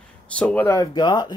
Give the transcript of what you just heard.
So what I've got